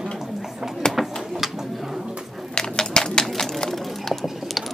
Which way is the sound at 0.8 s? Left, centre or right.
Centre.